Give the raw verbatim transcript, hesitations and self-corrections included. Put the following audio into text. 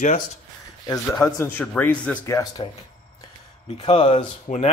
Suggest is that Hudson should raise this gas tank, because when that